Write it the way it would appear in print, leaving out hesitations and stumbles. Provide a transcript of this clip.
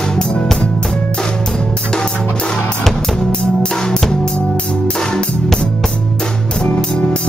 (no speech)